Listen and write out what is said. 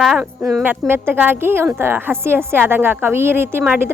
ಮೆತ್ತ ಮೆತ್ತಗಾಗಿ ಒಂಥರ ಹಸಿ ಹಸಿ ಆದಂಗೆ ಆಕಾವು. ಈ ರೀತಿ ಮಾಡಿದ್ರೆ.